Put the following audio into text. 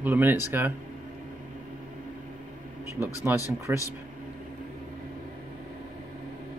Couple of minutes ago. Which looks nice and crisp.